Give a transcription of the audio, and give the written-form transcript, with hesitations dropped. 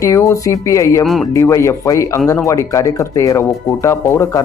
CPIM, DYFI, anganwadi ಕಾರ್ಯಕರ್ತೆಯರ ಒಕ್ಕೂಟ, ಪೌರ.